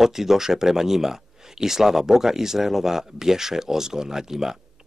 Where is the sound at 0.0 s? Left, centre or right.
Centre.